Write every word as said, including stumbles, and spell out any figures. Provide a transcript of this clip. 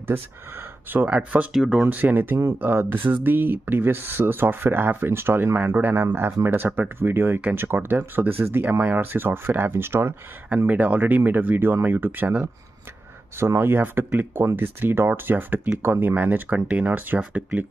This. So at first you don't see anything. Uh, this is the previous uh, software I have installed in my Android, and I'm, I have made a separate video, you can check out there. So this is the M I R C software I have installed and made a, already made a video on my YouTube channel. So now you have to click on these three dots, you have to click on the manage containers, you have to click